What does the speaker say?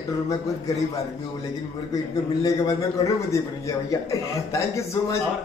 मैं खुद गरीब आदमी हूँ, लेकिन मेरे को इनको मिलने के बाद मैं करोड़पति बन गया भैया। Thank you so much.